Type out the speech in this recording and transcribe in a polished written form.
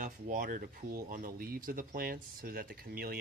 Enough water to pool on the leaves of the plants so that the camellia.